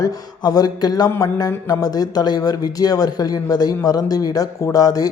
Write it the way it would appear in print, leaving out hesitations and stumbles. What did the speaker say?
அவருக்கெல்லாம் மன்னன் நமது தலைவர் விஜய் அவர்கள் என்பதை மறந்துவிடக் கூடாது.